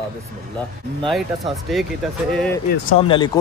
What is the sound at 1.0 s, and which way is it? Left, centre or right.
Speech, centre.